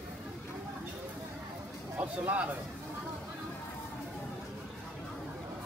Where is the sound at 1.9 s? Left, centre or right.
Right.